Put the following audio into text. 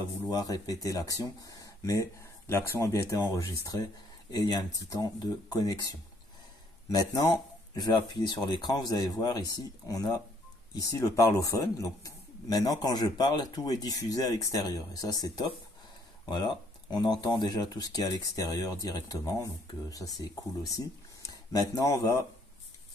Vouloir répéter l'action, mais l'action a bien été enregistrée et il y a un petit temps de connexion. Maintenant, je vais appuyer sur l'écran, vous allez voir ici, on a ici le parlophone. Donc maintenant, quand je parle, tout est diffusé à l'extérieur et ça c'est top. Voilà, on entend déjà tout ce qui est à l'extérieur directement, donc ça c'est cool aussi. Maintenant, on va